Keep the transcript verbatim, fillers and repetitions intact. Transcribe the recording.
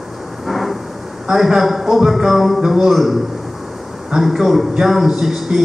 I have overcome the world. Unquote, John sixteen.